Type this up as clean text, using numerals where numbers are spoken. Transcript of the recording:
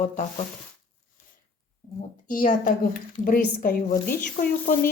Отак от. От. І я так бризкаю водичкою по.